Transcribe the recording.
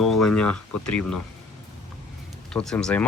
Відновлення потрібно. Хто цим займається?